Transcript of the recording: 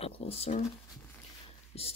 Closer.